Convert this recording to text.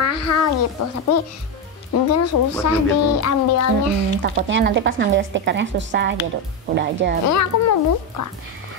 Mahal gitu, tapi mungkin susah diambilnya. Takutnya nanti pas ngambil stikernya susah, jadi udah aja. Ini aku mau buka.